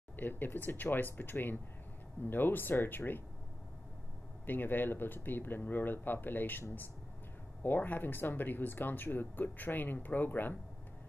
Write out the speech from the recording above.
If it's a choice between no surgery being available to people in rural populations or having somebody who's gone through a good training program.